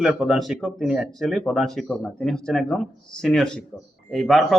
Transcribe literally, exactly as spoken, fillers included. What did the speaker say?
স্কুলের প্রধান শিক্ষক, তিনি অ্যাকচুয়ালি প্রধান শিক্ষক না, তিনি হচ্ছেন একজন সিনিয়র শিক্ষক। এই ভারপ্রাপ্ত।